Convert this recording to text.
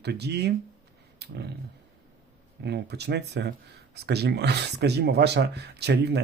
Тоді, ну, почнеться, скажімо, ваша чарівна.